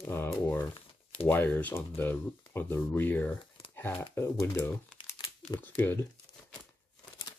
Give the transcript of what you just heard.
or wires on the rear hat window. Looks good.